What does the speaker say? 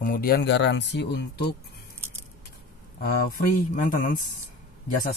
Kemudian garansi untuk free maintenance, jasa.